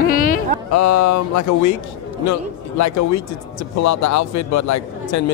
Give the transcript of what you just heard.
Like a week. No, like a week to pull out the outfit, but like 10 minutes.